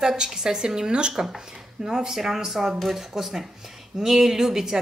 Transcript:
Остаточки совсем немножко, но все равно салат будет вкусный. Не любите.